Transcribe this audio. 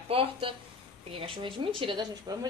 Porta. Peguei cachorro de mentira, tá, gente? Pelo amor